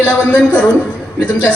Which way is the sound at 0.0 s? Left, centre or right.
Left.